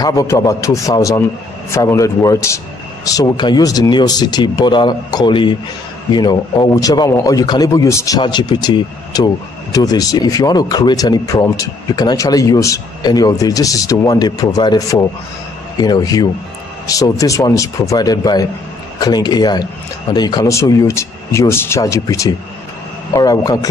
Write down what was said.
Have up to about 2,500 words. So we can use the NeoCity, Border Collie, you know, or whichever one, or you can even use ChatGPT to do this. If you want to create any prompt, you can actually use any of these. This is the one they provided for, you know, you. So this one is provided by Kling AI, and then you can also use ChatGPT. All right, we can